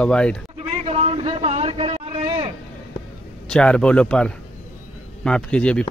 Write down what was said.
Wide. 4 बॉलों पर, माफ कीजिए, अभी।